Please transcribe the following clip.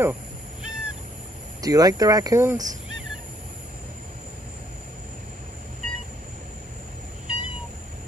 Do you like the raccoons?